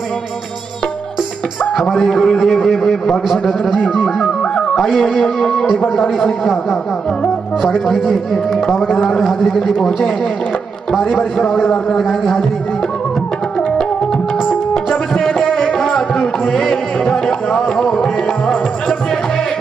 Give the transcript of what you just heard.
हमारे गुरुदेव बालकृष्ण रतन जी, आइए एक बार ताली से इनका स्वागत कीजिए। बाबा के दरबार में हाजिरी के लिए पहुंचे हैं, बारी बारी से बाबा के दरबार में लगाएंगे हाजिरी। जब से देखा तुझे जाने क्या हो गया, जब से।